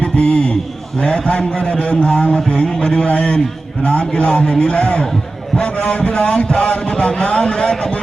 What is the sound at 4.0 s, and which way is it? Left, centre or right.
A man's voice, centre.